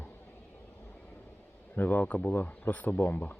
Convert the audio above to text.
Рибалка була просто бомба.